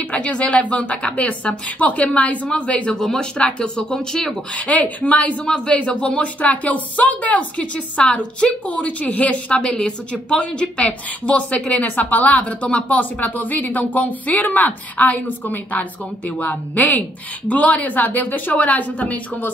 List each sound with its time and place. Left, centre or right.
0.1 s speech: left
2.9 s speech: centre
4.6 s speech: left
5.4 s speech: centre; by 19.5 s left